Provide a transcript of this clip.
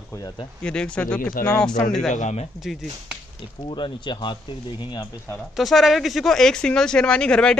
हो जाता है। ये देख सकते हो कितना ऑसम डिजाइन का काम है। जी जी, ये पूरा नीचे हाथ पे भी देखेंगे यहाँ पे सारा। तो सर अगर किसी को एक सिंगल शेरवानी घर बैठे।